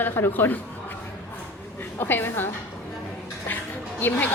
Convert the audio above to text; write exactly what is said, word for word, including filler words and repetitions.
แล้วค่ะทุกคน โอเคไหมคะ ยิ้มให้